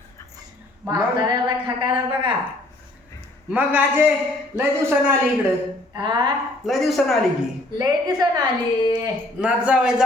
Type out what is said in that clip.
म्हाताऱ्याला खकारा बघा. मग आजे, लय दिवसानं आली इकडं. हा. लय दिवसानं आली की. लय दिसन आली. नात जावाय.